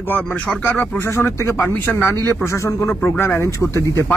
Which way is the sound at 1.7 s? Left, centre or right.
Left.